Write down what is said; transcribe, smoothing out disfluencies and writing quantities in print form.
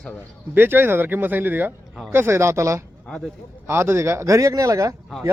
42,000 किंमत सांगितली होती का? कसं आहे दाताला? आदत. आदत आहे का? घरी एक नेला का?